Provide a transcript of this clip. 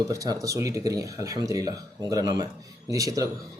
பிரச்சாரத்தை சொல்லிட்டு இருக்கிறீங்க. அல்ஹம்துலில்லாஹ், உங்களை நம்ம இந்த விஷயத்தில்.